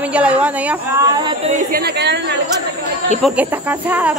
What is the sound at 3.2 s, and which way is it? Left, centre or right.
Speech, centre.